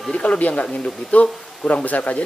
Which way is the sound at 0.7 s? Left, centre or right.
Left.